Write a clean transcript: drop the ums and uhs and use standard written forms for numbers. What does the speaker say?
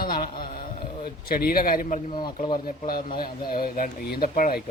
ചെടിയുടെ കാര്യം പറഞ്ഞപ്പോൾ മക്കൾ പറഞ്ഞപ്പോൾ ഈന്തപ്പഴം ആയിക്കോട്ടെ.